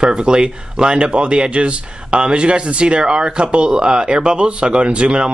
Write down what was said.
Perfectly lined up all the edges. As you guys can see, there are a couple air bubbles. I'll go ahead and zoom in on